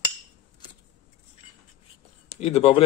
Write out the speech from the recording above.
И добавляем.